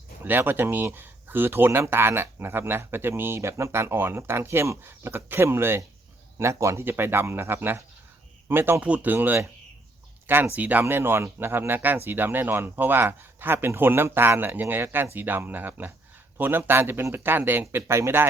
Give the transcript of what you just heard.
แล้วก็จะมีคือโทนน้ำตาลนะครับนะก็จะมีแบบน้ำตาลอ่อนน้ำตาลเข้มแล้วก็เข้มเลย นะก่อนที่จะไปดำนะครับนะ ไม่ต้องพูดถึงเลย ก้านสีดำแน่นอนนะครับนะก้านสีดำแน่นอน เพราะว่าถ้าเป็นโทนน้ำตาลน่ะยังไงก็ก้านสีดำนะครับนะโทนน้ำตาลจะเป็นก้านแดงเป็นไปไม่ได้